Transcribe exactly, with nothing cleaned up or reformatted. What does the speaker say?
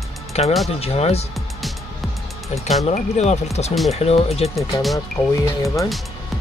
كاميرات الجهاز، الكاميرات بالإضافة للتصميم الحلو اجتني الكاميرات قوية أيضا.